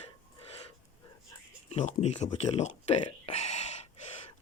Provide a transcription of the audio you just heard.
ล็อกนี่ก็บ่ใจ้ล็อกแต๊